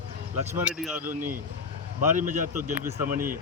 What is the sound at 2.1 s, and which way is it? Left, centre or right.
Speech, right.